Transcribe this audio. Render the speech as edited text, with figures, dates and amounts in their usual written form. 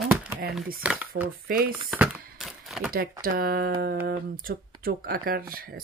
And this is for face. এটা একটা চোখ আঁকার।